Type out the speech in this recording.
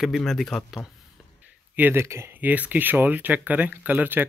के भी मैं दिखाता हूँ। ये देखें, ये इसकी शॉल चेक करें, कलर चेक।